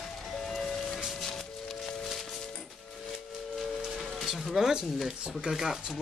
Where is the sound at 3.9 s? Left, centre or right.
Centre.